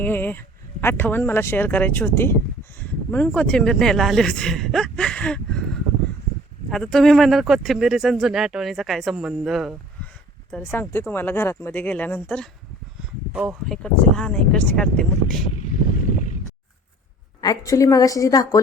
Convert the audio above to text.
आठवण मला शेअर करायची होती म्हणून कोथिंबीर न्यायला आले होते. आता तुम्ही म्हणाल कोथिंबीरीचा आणि जुन्या आठवणीचा काय संबंध, तर सांगते तुम्हाला घरातमध्ये गेल्यानंतर. ओ, इकडची लहान आहे, इकडची काढते मोठी. ॲक्च्युली मगाशी जी दाखवली.